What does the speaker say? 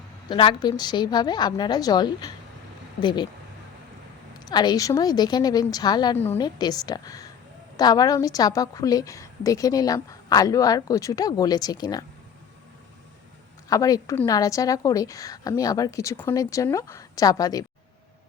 রাখবেন সেইভাবে আপনারা জল দেবেন। আর এই সময় দেখে নেবেন ঝাল আর নুনের টেস্টটা। তা আবারও আমি চাপা খুলে দেখে নিলাম আলু আর কচুটা গলেছে কিনা। আবার একটু নাড়াচাড়া করে আমি আবার কিছুক্ষণের জন্য চাপা দেব।